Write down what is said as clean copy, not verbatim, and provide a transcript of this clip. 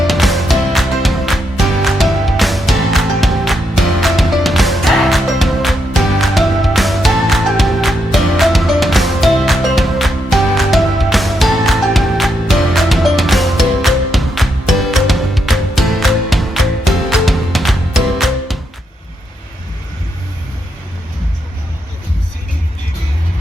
(no speech)